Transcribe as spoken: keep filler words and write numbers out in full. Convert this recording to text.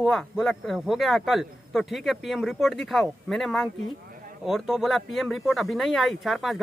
हुआ, बोला हो गया है कल, तो ठीक है पीएम रिपोर्ट दिखाओ, मैंने मांग की और तो बोला पीएम रिपोर्ट अभी नहीं आई, चार पाँच।